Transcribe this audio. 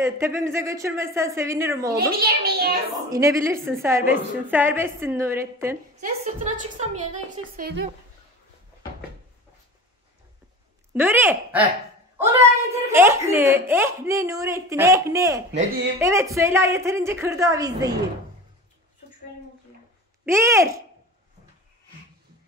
Tepemize göçürmezsen sevinirim oğlum. İnebilir miyiz? İnebilirsin, serbestsin. Serbestsin Nurettin. Sen sırtına çıksam yerden yüksek sayılıyor. Nuri! He. Onu ben yeteri kadar Ehne, ehne Nurettin, ehne. Ne diyeyim? Evet, Süheyla yeterince kırdı avizeyi. Suç benim oluyor. Bir.